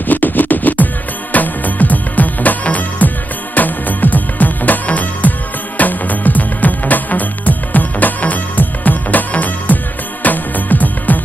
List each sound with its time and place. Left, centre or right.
0.1 s music: left